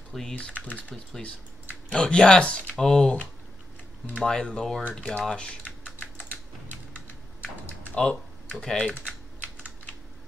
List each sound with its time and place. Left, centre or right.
0.1 s speech: centre
0.7 s speech: left
4.2 s speech: centre
7.9 s speech: centre